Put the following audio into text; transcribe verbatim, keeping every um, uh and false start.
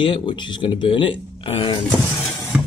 Here, which is gonna burn it, and